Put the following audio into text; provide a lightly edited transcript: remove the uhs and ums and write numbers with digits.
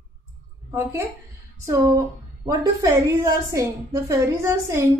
Okay, so what the fairies are saying? The fairies are saying